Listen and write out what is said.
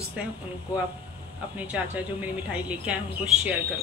हैं उनको आप अपने चाचा जो मेरी मिठाई लेके आए उनको शेयर करो।